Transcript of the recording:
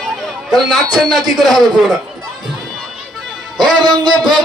তাহলে নাচছেন না কি করে হবে পুরোটা? ও রঙ্গ।